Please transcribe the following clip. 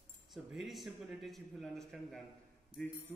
So very simple it is if you understand, then these two.